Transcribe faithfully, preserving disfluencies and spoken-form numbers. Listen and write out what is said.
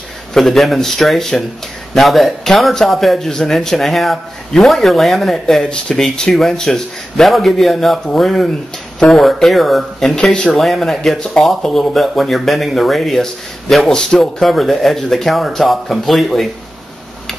for the demonstration. Now that countertop edge is an inch and a half. You want your laminate edge to be two inches. That'll give you enough room for error in case your laminate gets off a little bit when you're bending the radius. That will still cover the edge of the countertop completely.